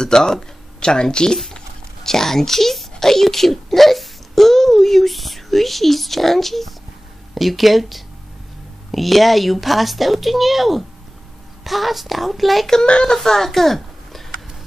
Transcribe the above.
The dog. Chanchies. Chanchies, are you cuteness? Ooh, you swishies, Chanchies. Are you cute? Yeah, you passed out, didn't you? Passed out like a motherfucker.